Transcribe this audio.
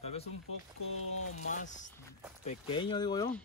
Tal vez un poco más pequeño, digo yo.